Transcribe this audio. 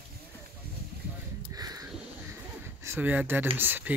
So we are at the Adams Peak.